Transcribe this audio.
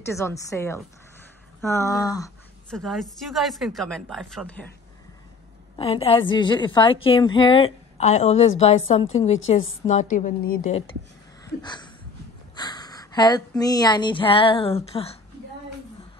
It is on sale. So guys, you guys can come and buy from here. And as usual, if I came here, I always buy something which is not even needed. Help me, I need help.